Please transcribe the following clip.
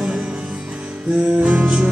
Their